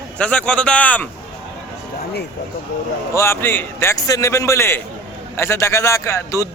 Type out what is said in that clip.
চাচা কত দাম? ও আপনি দেখছেন নেবেন বলে? আচ্ছা দেখা যাক দুধ।